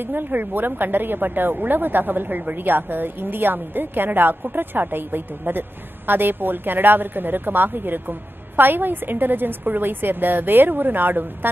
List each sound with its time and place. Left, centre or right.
0.0 s a woman's voice: right